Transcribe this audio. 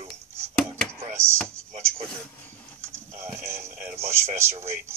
compress much quicker and at a much faster rate.